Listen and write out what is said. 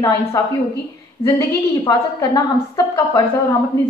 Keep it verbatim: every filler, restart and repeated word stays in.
नाइंसाफ़ी होगी। ज़िंदगी की हिफाजत करना हम सबका फ़र्ज़ है और हम अपनी।